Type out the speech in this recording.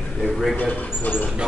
They rig it so there's no.